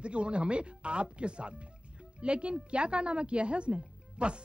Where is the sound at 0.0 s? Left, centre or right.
Right.